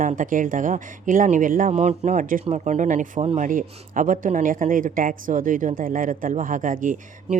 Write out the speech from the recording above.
ಅಂತ ಕೇಳಿದಾಗ, ಇಲ್ಲ, ನೀವೆಲ್ಲ ಅಮೌಂಟ್ನು ಅಡ್ಜಸ್ಟ್ ಮಾಡಿಕೊಂಡು ನನಗೆ ಫೋನ್ ಮಾಡಿ ಅವತ್ತು ನಾನು, ಯಾಕಂದರೆ ಇದು ಟ್ಯಾಕ್ಸು ಅದು ಇದು ಅಂತ ಎಲ್ಲ ಇರುತ್ತಲ್ವ, ಹಾಗಾಗಿ ನೀವು.